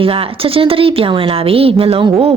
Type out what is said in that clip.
ကချက်ချင်းသတိပြန်ဝင်လာပြီးမျက်လုံးကို